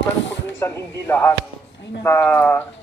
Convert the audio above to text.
Pero kung minsan hindi lahat na.